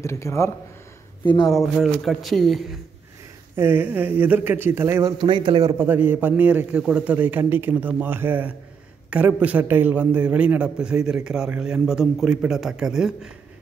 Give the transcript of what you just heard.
இருக்கிறார். பின்னர் அவர்கள் கட்சி எதிர்க்கட்சி தலைவர் துணைத் தலைவர் பதவியை பன்னீருக்கு கொடுத்ததை கண்டிக்கும் விதமாக கருப்பு சட்டையில் வந்து வெளிநடப்பு செய்திருக்கிறார்கள் என்பதும் குறிப்பிடத்தக்கது.